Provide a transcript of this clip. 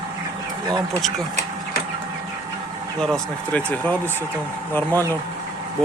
Лампочка. Зараз у них 30 градусів, там нормально.